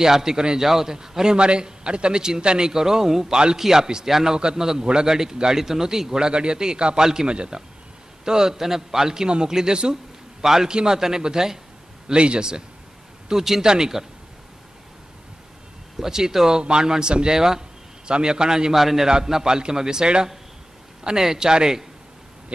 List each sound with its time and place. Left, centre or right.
0.0 s a man's voice: centre
12.1 s a man's voice: right
16.0 s a man's voice: centre
18.8 s a man's voice: centre